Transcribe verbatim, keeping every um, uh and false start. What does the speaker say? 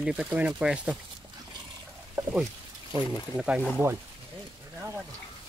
Lipat kami ng pwesto. Uy, uy, muntik na tayong mabuwan.